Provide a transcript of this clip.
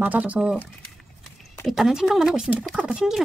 맞아줘서 일단은 생각만 하고 있으면 돼. 포카가 다 생기면.